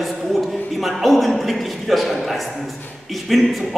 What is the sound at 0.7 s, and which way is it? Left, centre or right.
A man's voice, centre.